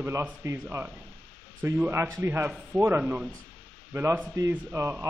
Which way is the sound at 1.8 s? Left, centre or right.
Right.